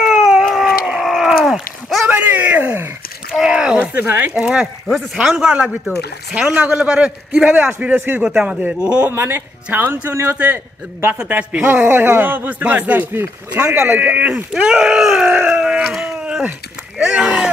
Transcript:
ও বাড়ি হচ্ছে ভাই। হ্যাঁ হচ্ছে, সাউন্ড করা লাগবে তো, সাউন্ড না করলে পারে কিভাবে আসবি রেস্কিউ করতে আমাদের? ও মানে সাউন্ড শুনে হচ্ছে বাঁচাতে আসবি। ও বুঝতে পারছি, সাউন্ড করা লাগবে।